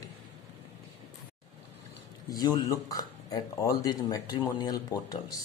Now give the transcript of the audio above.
You look at all these matrimonial portals.